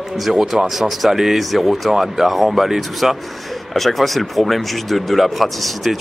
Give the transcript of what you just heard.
Zéro temps à s'installer, zéro temps à remballer, tout ça. À chaque fois, c'est le problème juste de la praticité.